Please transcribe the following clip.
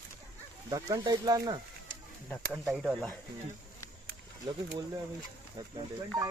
ढक्कन टाइट लाना, ढक्कन टाइट वाला। लोकेश बोल दे अभी ढक्कन टाइट।